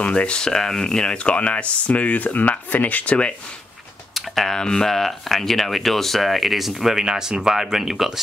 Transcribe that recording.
On this, you know, it's got a nice smooth matte finish to it, and you know, it is very nice and vibrant. You've got the